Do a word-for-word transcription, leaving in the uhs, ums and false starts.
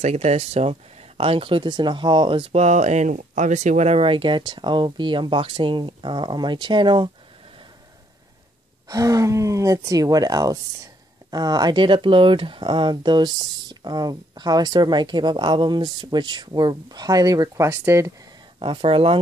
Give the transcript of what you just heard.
Like this, so I'll include this in a haul as well, and obviously whatever I get, I'll be unboxing uh, on my channel. Um, let's see what else. Uh, I did upload uh, those uh, how I stored my K-pop albums, which were highly requested uh, for a long